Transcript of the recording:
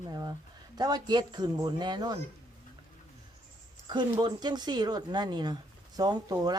แม่ว่า แต่ว่า 7 ขึ้นบนแน่นอน ขึ้นบนจังซี่โลดนั่นนี่นะ สองตัว